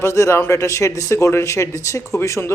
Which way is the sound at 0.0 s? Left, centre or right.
Left.